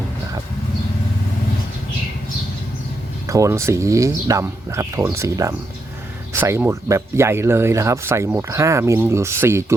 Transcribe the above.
นะครับ โทนสีดำนะครับ โทนสีดำ ใส่หมุดแบบใหญ่เลยนะครับ ใส่หมุด 5 มิลอยู่